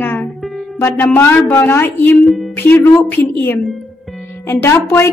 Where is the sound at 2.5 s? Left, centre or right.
Left.